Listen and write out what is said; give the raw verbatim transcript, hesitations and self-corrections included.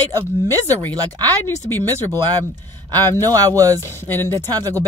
Of misery. Like, I used to be miserable. I I know I was, and the times I go back.